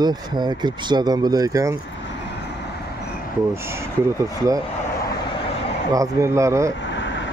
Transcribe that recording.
Kirpichlardan bo'lar ekan. Xo'sh, ko'rib o'tiribsizlar. Razmerlari.